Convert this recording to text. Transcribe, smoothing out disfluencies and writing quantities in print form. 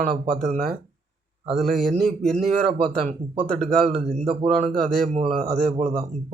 பார்த்துருந்தேன். அதில் எண்ணி எண்ணி வேறு பார்த்தேன், 38 கால் இருந்துச்சு. இந்த புறானுக்கும் அதே போல் தான்.